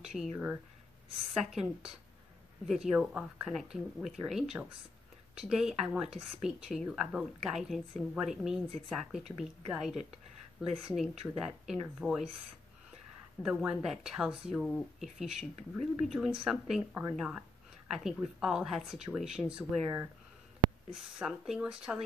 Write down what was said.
To your second video of connecting with your angels. Today I want to speak to you about guidance and what it means exactly to be guided, listening to that inner voice, the one that tells you if you should really be doing something or not. I think we've all had situations where something was telling